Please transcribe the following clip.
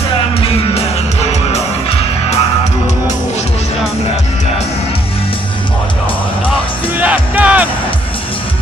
Minden holnap, áruló sosem lettem, magyarnak születtem!